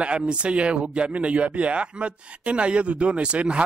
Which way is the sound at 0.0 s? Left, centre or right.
Right.